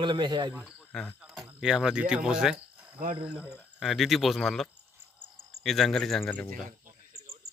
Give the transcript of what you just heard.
जंगल में है अभी। हाँ, ये हमारा ड्यूटी पोस्ट है। गार्ड रूम है। हाँ, ड्यूटी पोस्ट मतलब ये जंगल ही जंगल है पूरा।